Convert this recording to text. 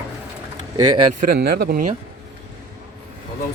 El freni nerede bunun ya? Vallahi.